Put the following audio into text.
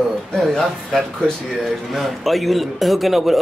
Damn, I forgot the question you asked me now. Are you hooking up with